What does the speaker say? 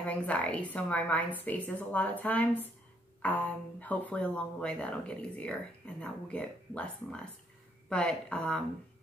I have anxiety, so my mind spaces a lot of times. Hopefully along the way that'll get easier and that will get less and less. But